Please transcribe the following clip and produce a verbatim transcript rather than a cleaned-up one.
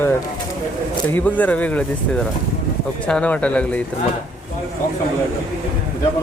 तर ही बघ जरा वेगळं दिसते जरा. खूप छान वाटायला लागलं इथं मला.